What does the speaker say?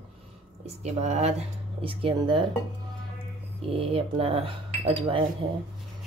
इसके बाद इसके अंदर ये अपना अजवाइन है।